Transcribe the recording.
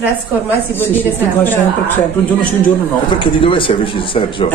Fresco ormai si può dire sempre. Sempre, sempre, un giorno sì, un giorno no. Perché di dove sei preciso, Sergio?